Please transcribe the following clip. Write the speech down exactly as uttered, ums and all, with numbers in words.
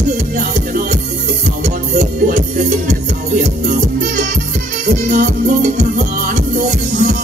คืนอยากจะนอนเอาวอนเธอควรเป็นแม่สาวเวียดนาม คนงามของทหารลงพา